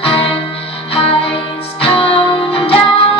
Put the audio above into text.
Great heights come down.